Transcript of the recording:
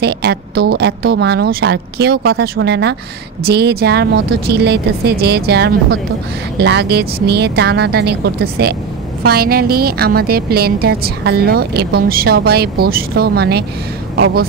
এত এত মানুষ, আর কেউ কথা শোনে না, যে যার মতো চিল্লাইতেছে, যে যার মতো লাগেজ নিয়ে টানাটানি করতেছে। ফাইনালি আমাদের প্লেনটা ছাড়লো এবং সবাই বসলো। মানে অবস্থা।